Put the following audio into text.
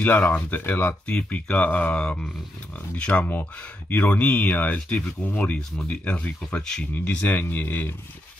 Esilarante è la tipica, diciamo, ironia e il tipico umorismo di Enrico Faccini. I disegni